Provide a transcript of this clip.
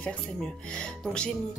Faire, c'est mieux. Donc j'ai mis